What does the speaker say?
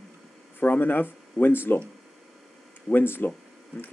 Foramen of Winslow. Winslow.